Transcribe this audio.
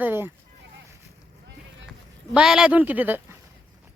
बायाला धुन किती तिथं.